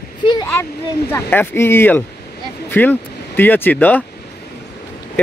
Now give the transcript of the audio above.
Feel adventure. FEEL feel, THE the.